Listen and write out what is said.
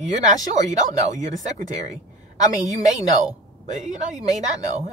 You're not sure. You don't know. You're the secretary. I mean, you may know, but you may not know.